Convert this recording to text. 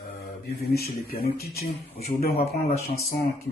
Bienvenue chez les Piano Teaching. Aujourd'hui, on va prendre la chanson qui